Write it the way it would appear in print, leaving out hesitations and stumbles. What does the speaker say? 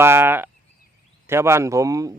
ว่าแถวบ้านผม